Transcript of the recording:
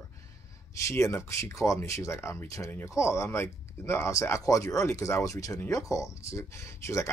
She called me. She was like, I'm returning your call. I'm like, no. I said, I called you early because I was returning your call. She was like,